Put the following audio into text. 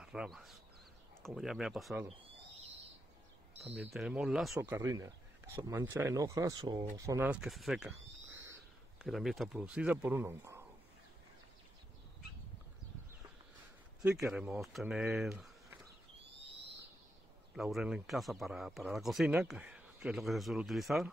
Ramas, como ya me ha pasado. También tenemos la socarrina, que son manchas en hojas o zonas que se secan, que también está producida por un hongo. Si queremos tener laurel en casa para la cocina, que es lo que se suele utilizar,